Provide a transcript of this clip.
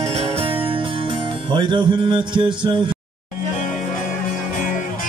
Hayra hümmet gerçek.